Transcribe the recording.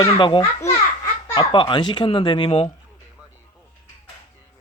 해준다고? 아빠 안 시켰는데 니모.